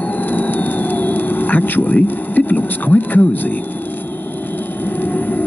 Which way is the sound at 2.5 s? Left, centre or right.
Left.